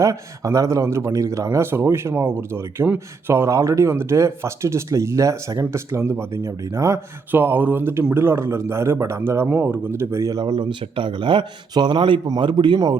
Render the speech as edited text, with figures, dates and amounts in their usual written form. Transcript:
அந்த இடத்துல வந்துட்டு பண்ணியிருக்கிறாங்க. ஸோ ரோஹித் சர்மாவை பொறுத்த வரைக்கும் ஸோ அவர் ஆல்ரெடி வந்துட்டு ஃபஸ்ட்டு டெஸ்ட்டில் இல்லை, செகண்ட் டெஸ்ட்டில் வந்து பார்த்தீங்க அப்படின்னா ஸோ அவர் வந்துட்டு மிடில் ஆர்டரில் இருந்தார். பட் அந்த இடமும் அவருக்கு வந்துட்டு பெரிய லெவலில் வந்து செட் ஆகலை. ஸோ அதனால் இப்போ மறுபடியும் அவர்